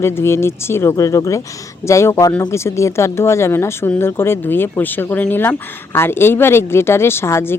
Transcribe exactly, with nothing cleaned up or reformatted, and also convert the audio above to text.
ধুয়ে নিচ্ছি রোগড়ে রোগড়ে। যাই হোক, অন্য কিছু দিয়ে তো আর ধোয়া যাবে না, সুন্দর করে ধুয়ে পরিষ্কার করে নিলাম। আর এইবার এই গ্রেটারের সাহায্যে।